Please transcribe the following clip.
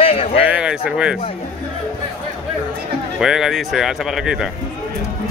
Juega, dice el juez. Juega, dice, alza Barranquita.